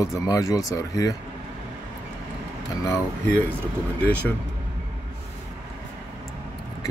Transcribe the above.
The modules are here, and now here is recommendation.